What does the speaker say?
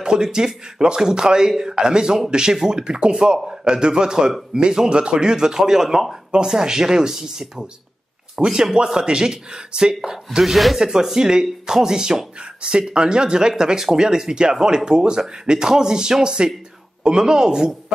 Productif, lorsque vous travaillez à la maison, de chez vous, depuis le confort de votre maison, de votre lieu, de votre environnement, pensez à gérer aussi ces pauses. Huitième point stratégique, c'est de gérer cette fois-ci les transitions. C'est un lien direct avec ce qu'on vient d'expliquer avant, les pauses. Les transitions, c'est au moment où vous